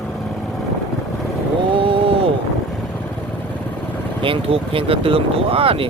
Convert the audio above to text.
โอ้ แฮงทุกข์แฮงกระเติมตัวนี่